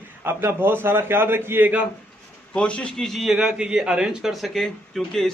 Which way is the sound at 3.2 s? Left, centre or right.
Centre.